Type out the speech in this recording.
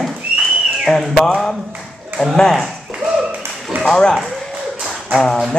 And Bob and Matt. All right.